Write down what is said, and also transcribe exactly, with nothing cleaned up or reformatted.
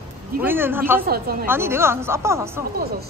우리는 한 네가 다섯 샀잖아. 아니, 내가 안 샀어. 아빠가 샀어. 아빠가 샀어.